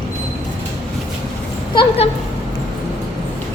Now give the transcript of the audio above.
Come, come.